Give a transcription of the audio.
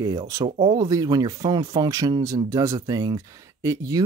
So all of these, when your phone functions and does a thing, it